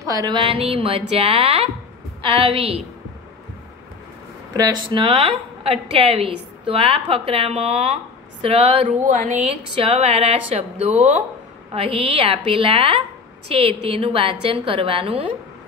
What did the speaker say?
ફરવાની મજા આવી. પ્રશ્ન 28. તો આ ફકરામાં શ્ર, રૂ અને ક્ષવાળા શબ્દો અહીં આપેલા છે, તેનું વાંચન કરવાનું.